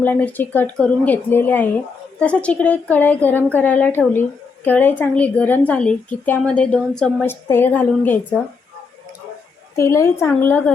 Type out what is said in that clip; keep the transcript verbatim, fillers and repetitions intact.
मिरची कट करून घेतलेली आहे. तसंच इकडे कढई गरम करायला ठेवली. कढई चांगली गरम झाली की त्यामध्ये दोन चम्मच तेल घालून घ्यायचं. तेलही चांगलं.